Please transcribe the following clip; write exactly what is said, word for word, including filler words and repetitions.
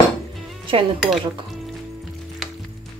чайных ложек.